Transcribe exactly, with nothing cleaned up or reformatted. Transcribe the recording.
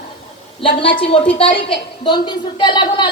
लग्नाची मोठी तारीख आहे, दोन तीन सुट्ट्या लागून.